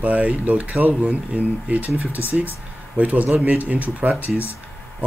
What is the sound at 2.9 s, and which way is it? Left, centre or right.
Speech, right.